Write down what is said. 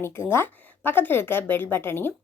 பண்ணிக்கோங்க. பக்கத்தில் இருக்க பெல் பட்டனையும்.